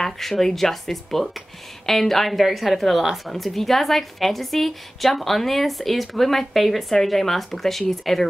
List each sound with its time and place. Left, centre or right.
0.0 s a woman's voice: centre
2.4 s a woman's voice: centre